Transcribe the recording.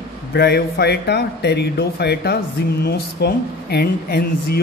Bryophyta, Pteridophyta, Gymnosperm and